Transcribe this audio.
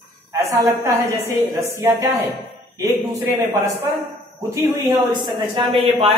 ऐसा लगता है जैसे रस्सियां क्या है, एक दूसरे में परस्पर गुथी हुई है और इस संरचना में ये पाया।